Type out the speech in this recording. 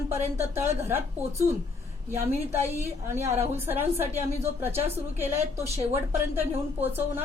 पर्यंत तळघरात पोचून यामिनीताई आणि राहुल सरांसाठी आम्ही जो प्रचार सुरू केलाय तो शेवटपर्यंत नेऊन पोहोचवणार.